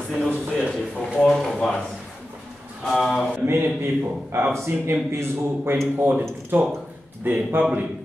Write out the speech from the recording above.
Sustainable society for all of us. Many people, I have seen MPs who, when called to talk to the public,